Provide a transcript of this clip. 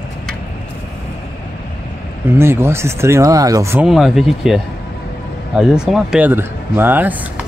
Um negócio estranho lá na água. Vamos lá ver o que que é. Às vezes é uma pedra, mas...